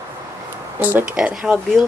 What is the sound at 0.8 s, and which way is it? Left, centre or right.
Speech, right.